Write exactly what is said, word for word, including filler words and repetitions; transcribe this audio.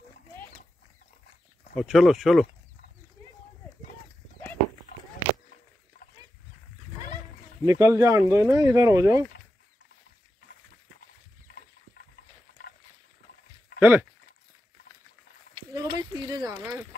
और चलो चलो निकल जान दो ना, इधर हो जाओ। चले। देखो भाई सीधे जाना है।